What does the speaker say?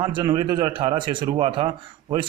5 जनवरी 2018 से शुरू हुआ था और।